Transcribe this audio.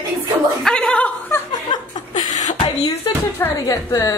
Things come like I know. I've used it to try to get the